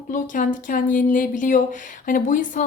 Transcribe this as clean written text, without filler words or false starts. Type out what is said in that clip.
Kendi kendini yenileyebiliyor. Hani bu insan.